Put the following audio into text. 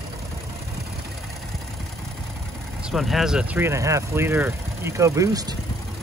This one has a 3.5 liter EcoBoost.